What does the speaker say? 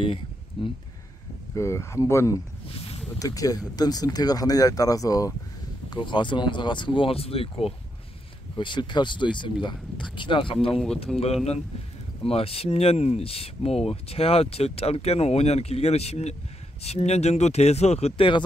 그 한번 어떻게 어떤 선택을 하느냐에 따라서 그 과수농사가 성공할 수도 있고 그 실패할 수도 있습니다. 특히나 감나무 같은 거는 아마 10년, 뭐 최하 짧게는 5년, 길게는 10년 정도 돼서 그때 가서.